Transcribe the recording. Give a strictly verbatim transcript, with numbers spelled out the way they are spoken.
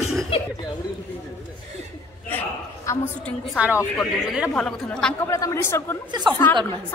ଆମ ସୁଟିଂକୁ sir of କରିଦେଉଛନ୍ତି, ଏଇଟା ଭଲ କଥା ନୁହେଁ। ତାଙ୍କ ବେଳେ ତ ଆମେ ଡିଷ୍ଟର୍ବ କରୁନୁ, ସେ ସହି ପାରୁନାହାନ୍ତି।